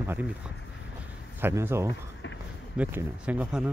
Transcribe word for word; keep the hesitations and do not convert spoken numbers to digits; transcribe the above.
말입니다. 살면서 느끼는, 생각하는.